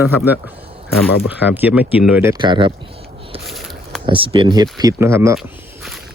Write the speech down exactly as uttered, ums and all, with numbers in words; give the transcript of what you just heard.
นะครับเนาะห้ามเอาห้ามเก็บไม่กินโดยเด็ดขาดครับ อาจจะเป็นเห็ดพิษนะครับเนาะ